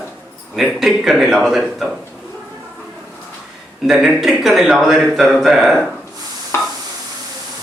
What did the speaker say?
நெற்றிக்கண்ணில் அவதரித்தவர். இந்த நெற்றிக்கண்ணில் அவதரித்தத.